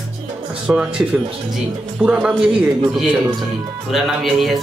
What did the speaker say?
Sonakshi films जी, पूरा नाम यही है यूट्यूब चैनल का? जी, पूरा नाम यही है।